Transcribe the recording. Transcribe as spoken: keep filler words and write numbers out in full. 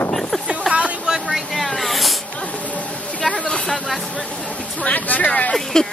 To Hollywood right now. She got her little sunglasses. Victoria Beckham right here.